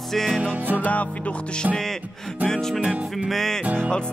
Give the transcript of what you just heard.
Sinn. Und so lauf ich durch den Schnee, wünsch mir nicht viel mehr als.